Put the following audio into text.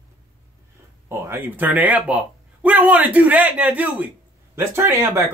Oh, I even turn the amp off. We don't want to do that now, do we? Let's turn the amp back